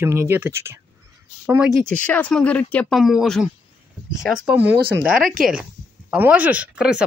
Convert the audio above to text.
Мне, деточки. Помогите. Сейчас мы, говорит, тебе поможем. Сейчас поможем. Да, Ракель? Поможешь, крыса?